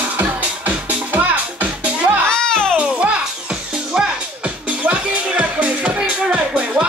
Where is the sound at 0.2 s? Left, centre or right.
Right.